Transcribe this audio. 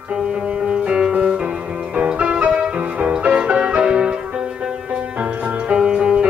(no speech)